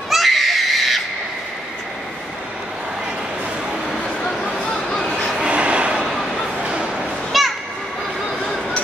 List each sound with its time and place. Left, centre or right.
0.1 s screaming: centre
3.9 s a sound: centre
5.4 s train: right
6.0 s bow-wow: centre
6.6 s bow-wow: centre
7.3 s children playing: centre